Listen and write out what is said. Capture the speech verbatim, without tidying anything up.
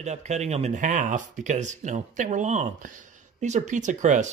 Ended up cutting them in half because, you know, they were long. These are pizza crusts.